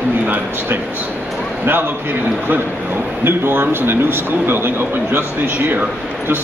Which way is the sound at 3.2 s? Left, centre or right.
Right.